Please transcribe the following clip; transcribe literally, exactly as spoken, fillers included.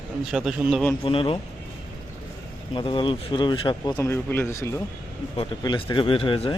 সাথে সুন্দরবন পনেরো। গতকাল সুরভি সাত প্রথম রিভিউ প্লেসে ছিল, পরে প্লেস থেকে বের হয়ে যায়।